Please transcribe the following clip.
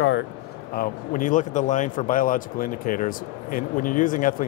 Chart, when you look at the line for biological indicators, and when you're using ethylene